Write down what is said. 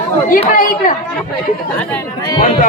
इकडे इकडं. कोणता?